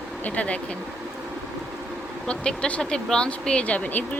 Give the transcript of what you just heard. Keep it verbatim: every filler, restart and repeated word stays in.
এটা দেখেন, প্রত্যেকটার সাথে ব্রঞ্জ পেয়ে যাবেন এগুলো।